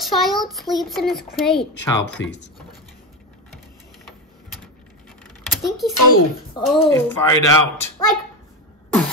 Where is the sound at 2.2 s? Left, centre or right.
Left.